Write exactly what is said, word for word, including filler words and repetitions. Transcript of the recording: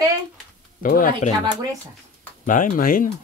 Todo Yo las echaba gruesas. Va, imagino.